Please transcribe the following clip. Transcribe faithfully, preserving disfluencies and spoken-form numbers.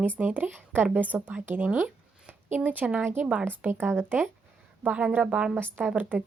ಸ್ನೇಹಿತರೆ, ಕರ್ಬೇವು ಸೊಪ್ಪು ಹಾಕಿದ್ದೀನಿ. ಇನ್ನು ಚೆನ್ನಾಗಿ ಬಾಡಿಸ್ಬೇಕಾಗತ್ತೆ. ಭಾಳ ಅಂದ್ರೆ ಭಾಳ ಮಸ್ತಾಗಿ ಬರ್ತೈತಿ.